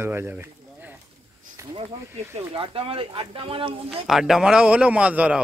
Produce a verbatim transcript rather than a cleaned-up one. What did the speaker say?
দেওয়া যাবে। আড্ডা মারাও হলো, মাছ ধরা।